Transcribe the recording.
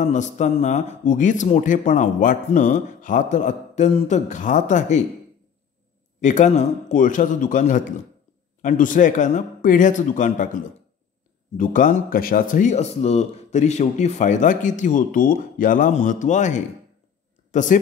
नसताना उगीच मोठेपणा वाटणं हा तर अत्यंत घात आहे. एकानं कोळशाचं दुकान घातलं आणि दुसऱ्या एकानं पेढ्याचं दुकान टाकलं. दुकान कशाचंही असलं तरी शेवटी फायदा किती होतो याला महत्त्व आहे. तसे.